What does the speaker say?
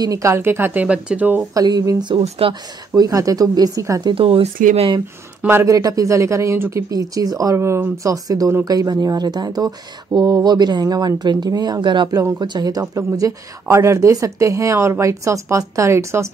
निकाल के खाते हैं बच्चे, तो खाली बीन्स उसका वही खाते हैं, तो बेसी खाते हैं। तो इसलिए मैं मार्गरेटा पिज़्ज़ा लेकर आई हूँ जो कि चीज़ और सॉस से दोनों का ही बने हुआ रहता है। तो वो भी रहेगा 120 में। अगर आप लोगों को चाहिए तो आप लोग मुझे ऑर्डर दे सकते हैं। और white sauce pasta, red sauce।